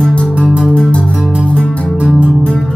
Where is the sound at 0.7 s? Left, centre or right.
Left.